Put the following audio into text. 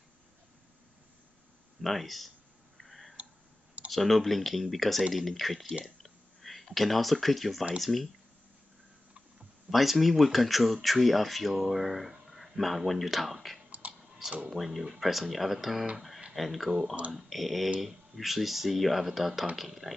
Nice. So no blinking because I didn't crit yet. You can also crit your VoiceMe. VoiceMe will control 3 of your mouth when you talk. So when you press on your avatar and go on AA, you usually see your avatar talking.